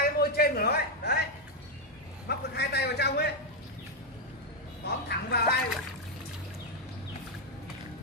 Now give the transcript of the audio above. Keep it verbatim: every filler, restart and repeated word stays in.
Cái môi trên của nó ấy, đấy, móc được hai tay vào trong ấy, tóm thẳng vào hai.